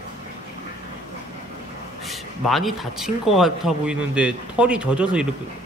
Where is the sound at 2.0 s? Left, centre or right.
Centre.